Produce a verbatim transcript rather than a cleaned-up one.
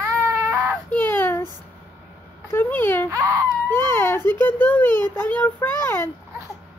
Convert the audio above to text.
Yes. Come here. Yes, you can do it. I'm your friend.